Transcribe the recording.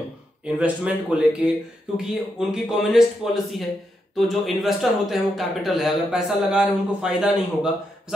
Investment को लेके, क्योंकि उनकी कम्युनिस्ट पॉलिसी है, तो जो इन्वेस्टर होते हैं वो कैपिटल है, अगर पैसा लगा रहे हैं उनको फायदा नहीं होगा।